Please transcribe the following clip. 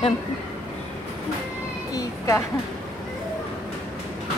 Ika.